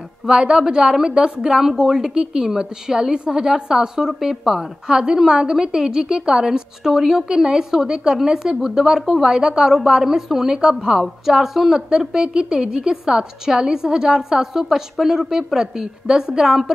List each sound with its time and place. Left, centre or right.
0.3 s a woman's voice: centre